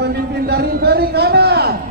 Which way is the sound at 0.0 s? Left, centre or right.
Right.